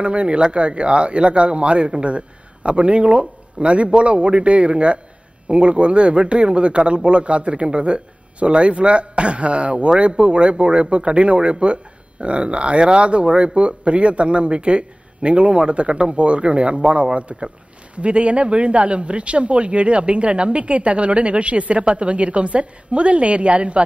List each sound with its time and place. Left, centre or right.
0.0 s a man's voice: right